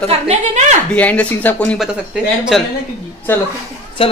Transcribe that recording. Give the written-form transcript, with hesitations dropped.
करने देना। Behind the scenes आपको नहीं बता सकते। चलो चलो चलो।